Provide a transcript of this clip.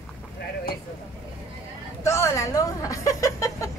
Claro, eso. Toda la lonja.